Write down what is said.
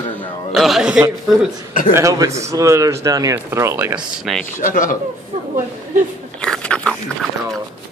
I hate fruits. I hope it slithers down your throat like a snake. Shut up. No.